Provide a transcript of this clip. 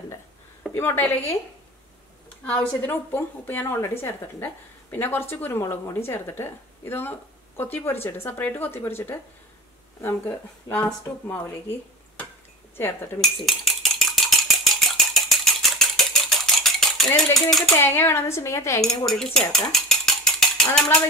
ഈ മുട്ടയിലേക്ക് ആവശ്യത്തിന് ഉപ്പ് ഞാൻ ഓൾറെഡി ചേർത്തിട്ടുണ്ട്. പിന്നെ കുറച്ച് കുരുമുളകും കൂടി ചേർത്തിട്ട് ഇതൊന്ന് കൊത്തി പൊരിച്ചിട്ട്, സെപ്പറേറ്റ് കൊത്തി പൊരിച്ചിട്ട് നമുക്ക് ലാസ്റ്റ് ഉപ്പുമാവിലേക്ക് ചേർത്തിട്ട് മിക്സ് ചെയ്യാം. പിന്നെ ഇതിലേക്ക് നിങ്ങൾക്ക് തേങ്ങ വേണമെന്ന് വെച്ചിട്ടുണ്ടെങ്കിൽ തേങ്ങയും കൂടിയിട്ട് ചേർക്കാം. അത് നമ്മൾ